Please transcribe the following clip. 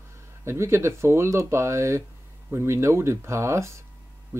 And we get a folder by, when we know the path, we